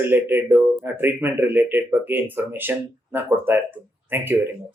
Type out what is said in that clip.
Related, treatment related ಬಗ್ಗೆ information ನ ಕೊಡ್ತಾ ಇರ್ತೀನಿ. Thank you very much.